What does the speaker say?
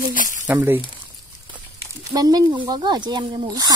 5 ly. Bên mình cũng có gửi cho em cái mũi.